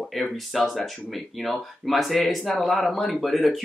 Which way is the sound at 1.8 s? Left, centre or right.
Centre.